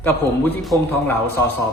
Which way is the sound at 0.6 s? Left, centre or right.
Centre.